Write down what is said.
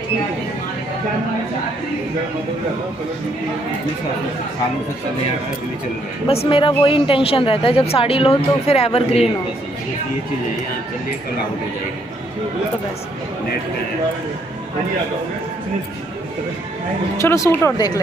सालों से चले आ रहा है, अभी भी चल रहा है। बस मेरा वही इंटेंशन रहता है, जब साड़ी लो तो फिर एवरग्रीन हो। जैसे ये चीज़ है, यहाँ चलिए कल आउट हो जाएगी। तो बस नेट का है। चलो सूट और देख ले।